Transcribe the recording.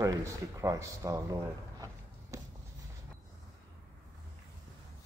Praise to Christ our Lord.